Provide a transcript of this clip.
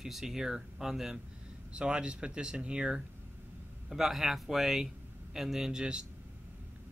You see here on them. So I just put this in here about halfway and then just